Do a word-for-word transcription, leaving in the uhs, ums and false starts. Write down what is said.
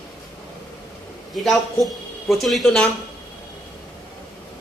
যেটাও খুব প্রচলিত নাম।